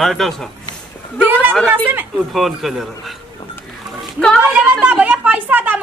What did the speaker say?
हटो सा। दिन रात नशे में। उ फोन कइले रहा। मोबाइल दा भैया, पैसा दा।